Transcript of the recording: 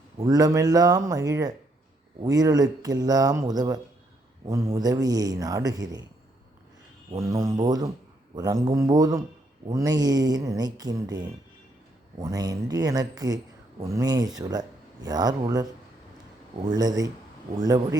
உள்ளமெல்லாம் மகிழ உயிர்களுக்கெல்லாம் உதவ உன் உதவியை நாடுகிறேன். உண்ணும் போதும் உறங்கும் போதும் உன்னையே நினைக்கின்றேன். உன்னையின்றி எனக்கு உண்மையை சொல்ல யார் உளர்? உள்ளதை உள்ளபடி.